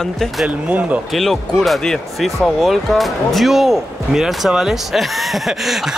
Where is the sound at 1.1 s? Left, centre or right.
Centre.